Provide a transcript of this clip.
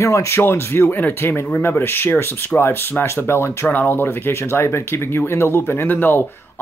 Here on Sean's View Entertainment, remember to share, subscribe, smash the bell, and turn on all notifications. I have been keeping you in the loop and in the know.